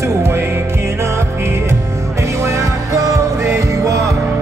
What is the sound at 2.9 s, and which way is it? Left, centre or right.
Music, right.